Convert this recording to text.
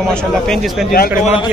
माशाल्लाह 35-35 का डिमांड।